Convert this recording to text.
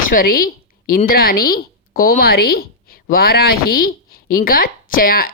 ఈశ్వరి, ఇంద్రాణి, కోమారి, వారాహి, ఇంకా.